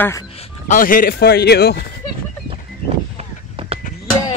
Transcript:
I'll hit it for you.